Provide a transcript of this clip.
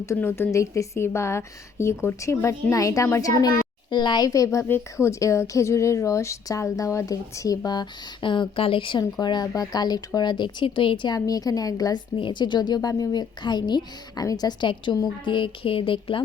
নতুন নতুন দেখতেছি বা ইয়ে করছি, বাট না, এটা আমার জীবনে লাইভ এভাবে খেজুরের রস জাল দেওয়া দেখছি বা কালেকশন করা বা কালেক্ট করা দেখছি। তো এই যে আমি এখানে এক গ্লাস নিয়েছি, যদিও বা আমি খাইনি, আমি জাস্ট এক চুমুক দিয়ে খেয়ে দেখলাম।